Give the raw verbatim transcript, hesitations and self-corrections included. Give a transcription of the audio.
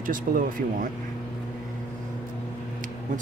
Just below if you want. Once